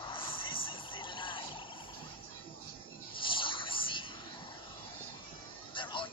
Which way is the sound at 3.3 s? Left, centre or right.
Left.